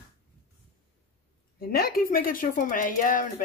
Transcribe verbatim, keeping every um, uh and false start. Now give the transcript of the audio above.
هنا كيف ما كتشوفوا معايا من.